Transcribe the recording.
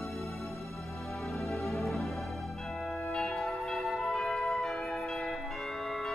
(no speech)